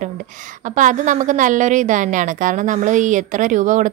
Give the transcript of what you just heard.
അപ്പോൾ അത് നമുക്ക് നല്ലൊരു ഇത് തന്നെയാണ്. കാരണം നമ്മൾ ഈ എത്ര രൂപ.